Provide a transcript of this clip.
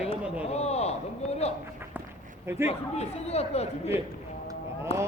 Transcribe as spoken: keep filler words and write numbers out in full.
네 번만 더 하자. 하나, 넘겨버려. 파이팅! 자, 준비, 세게 갈 거야, 준비. 하나.